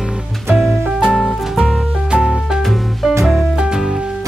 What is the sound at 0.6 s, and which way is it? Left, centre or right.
Music, centre.